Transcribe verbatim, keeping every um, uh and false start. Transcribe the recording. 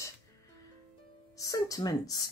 Sentiments.